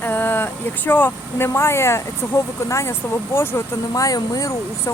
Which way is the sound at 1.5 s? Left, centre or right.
Left.